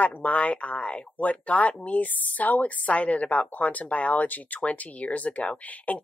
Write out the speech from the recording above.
My eye, what got me so excited about quantum biology 20 years ago and